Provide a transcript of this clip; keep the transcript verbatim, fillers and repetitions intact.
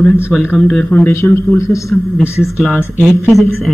Students, welcome to your foundation school system. This is class eight physics.